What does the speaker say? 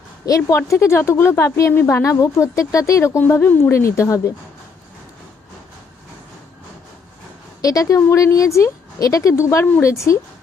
এরপর থেকে যতগুলো পাপড়ি আমি বানাবো প্রত্যেকটাতে এরকমভাবে মুড়ে নিতে হবে। এটাকেও মুড়ে নিয়েছি, এটাকে দুবার মুড়েছি।